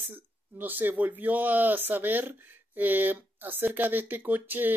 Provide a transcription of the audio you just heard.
no se volvió a saber acerca de este coche.